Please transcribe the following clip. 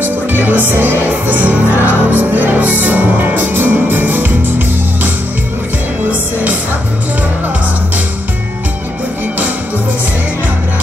Porque você decifra os meus sonhos. Porque você sabe o que eu gosto. E porque quando você me abraça.